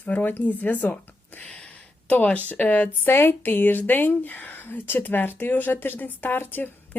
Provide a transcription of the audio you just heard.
Зворотній зв'язок. Тож, цей тиждень, четвертий уже тиждень стартів.